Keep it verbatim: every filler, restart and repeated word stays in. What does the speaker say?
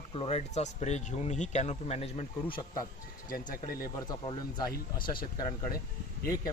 क्लोराईडचा spray घेऊनही canopy management करू शकतात. ज्यांच्याकडे लेबरचा प्रॉब्लेम जाईल अशा शेतकऱ्यांकडे एक.